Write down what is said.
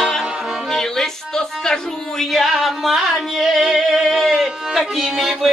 Милый, что скажу я маме, какими вы